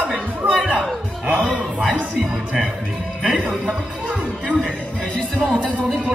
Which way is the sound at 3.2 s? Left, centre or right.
Right.